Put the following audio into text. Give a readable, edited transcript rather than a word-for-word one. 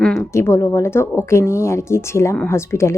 কি বলবো বলো তো, ওকে নিয়ে আর কি ছিলাম হসপিটালে।